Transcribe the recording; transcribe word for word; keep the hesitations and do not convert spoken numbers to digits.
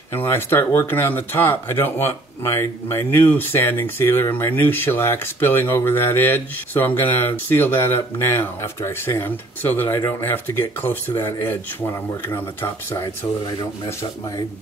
And when I start working on the top, I don't want my, my new sanding sealer and my new shellac spilling over that edge. So I'm gonna seal that up now after I sand so that I don't have to get close to that edge when I'm working on the top side, so that I don't mess up my